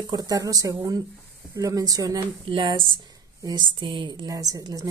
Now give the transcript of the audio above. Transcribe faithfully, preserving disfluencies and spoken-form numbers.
Cortarlo según lo mencionan las, este, las, las